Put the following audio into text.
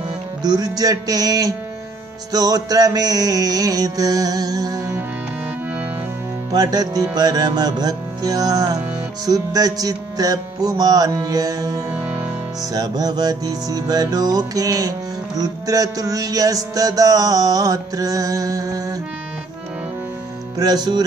Dhurjati स्तोत्रमेत पठति परमभक्त्या शुद्धचित्तपुमान्य स भवति शिवलोके रुद्रतुल्यस्तदात्र। प्रसुर।